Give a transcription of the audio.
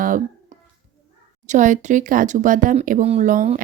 জয়ত্রী, কাজু বাদাম এবং লং।